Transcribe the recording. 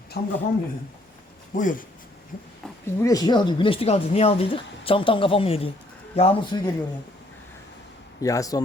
Tam kapanmıyor. Buyur. Biz buraya şey aldık, güneşlik aldık. Niye aldıydık? Cam tam kapanmıyor diye. Yağmur suyu geliyor yani. Yasin.